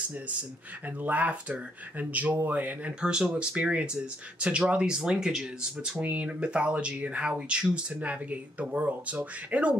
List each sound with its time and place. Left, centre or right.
0.3 s speech: right
3.0 s speech: centre
5.9 s speech: right